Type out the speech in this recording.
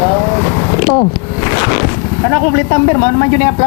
Oh. Kana ko plate number, mao naman yun yung.